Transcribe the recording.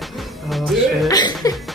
Oh shit.